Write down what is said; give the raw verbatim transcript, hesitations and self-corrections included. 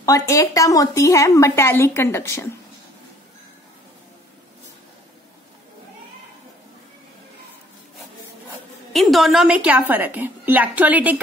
और एक टर्म होती है मेटेलिक कंडक्शन। इन दोनों में क्या फर्क है? इलेक्ट्रोलिटिक।